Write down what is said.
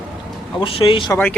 অবশ্যই সবাইকে।